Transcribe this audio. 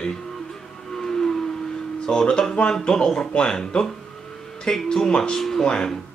So the third one, don't overplan. Don't take too much plan.